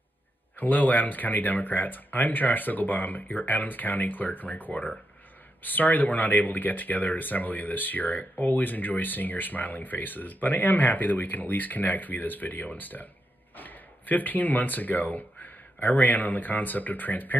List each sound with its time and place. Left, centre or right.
0.6 s speech: left